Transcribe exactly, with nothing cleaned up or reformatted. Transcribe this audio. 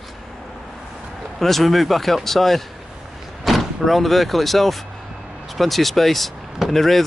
And as we move back outside, around the vehicle itself, there's plenty of space in the rear.